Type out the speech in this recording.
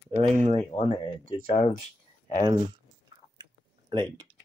limelight on it it deserves. Like.